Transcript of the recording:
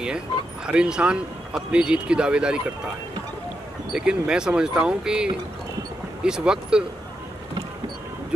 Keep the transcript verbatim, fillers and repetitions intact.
है, हर इंसान अपनी जीत की दावेदारी करता है, लेकिन मैं समझता हूं कि इस वक्त।